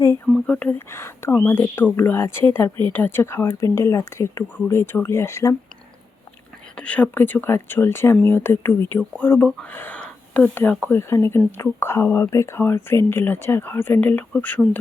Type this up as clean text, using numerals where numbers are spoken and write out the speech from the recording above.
দে, আমাকে ওটা দে। তো আমাদের তো ওগুলো আছে। তারপরে এটা হচ্ছে খাওয়ার প্যান্ডেল। রাত্রে একটু ঘুরে চলে আসলাম। তো সব কিছু কাজ চলছে, আমিও তো একটু ভিডিও করব। তো দেখো এখানে কিন্তু খাওয়াবে, খাওয়ার প্যান্ডেল আছে, আর খাওয়ার প্যান্ডেলটা খুব সুন্দর।